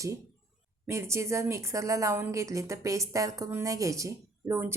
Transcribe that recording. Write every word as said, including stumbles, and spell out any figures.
मिरची जर मिक्सरला लावून घेतली तर पेस्ट तयार करून नाही घ्यायची. लोणच्या.